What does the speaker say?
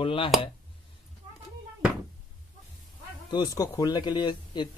खोलना है। तो उसको खोलने के लिए